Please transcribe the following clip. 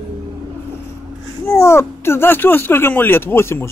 Ну, ты знаешь, сколько ему лет? 8 уже.